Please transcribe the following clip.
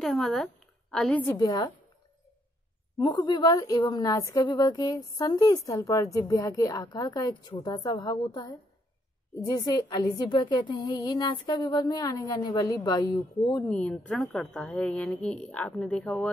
हमारा अलिजिह्वा मुख विवर एवं नासिका विवर के संधि स्थल पर जिह्वा के आकार का एक छोटा सा भाग होता है जिसे अलिजिह्वा कहते हैं। ये नासिका विवर में आने जाने वाली वायु को नियंत्रण करता है। यानी कि आपने देखा होगा।